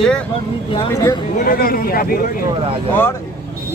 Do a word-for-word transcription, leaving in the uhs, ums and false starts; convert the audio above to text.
ये और।